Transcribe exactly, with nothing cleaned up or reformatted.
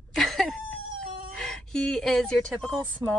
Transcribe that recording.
He is your typical small